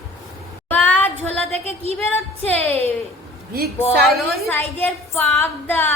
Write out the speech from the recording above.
এবার ঝোলা থেকে কি বেরোচ্ছে? বিগ বড় সাইজের পাবদা।